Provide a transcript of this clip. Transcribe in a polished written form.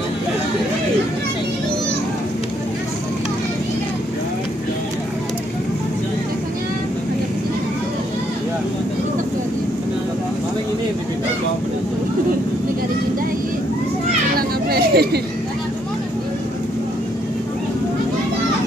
Biasanya ada ke sini. Tetap berarti. Paling ini dipindah. Tidak dipindahi. Hilang kabeh.